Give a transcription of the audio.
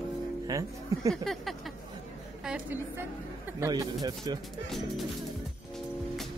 Huh? I have to listen? No, you don't have to.